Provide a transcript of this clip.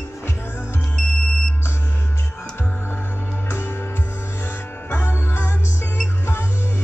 着你起床，慢慢喜欢。